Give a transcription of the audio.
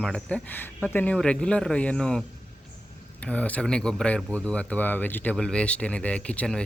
ಮಾಡುತ್ತೆ. ಮತ್ತು ನೀವು ರೆಗ್ಯುಲರ್ ಏನು ಸಗಣಿ ಗೊಬ್ಬರ ಇರ್ಬೋದು ಅಥವಾ ವೆಜಿಟೇಬಲ್ ವೇಸ್ಟ್ ಏನಿದೆ, ಕಿಚನ್ ವೇಸ್ಟ್.